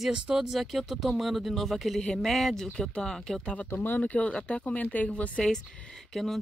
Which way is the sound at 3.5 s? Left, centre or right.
Left.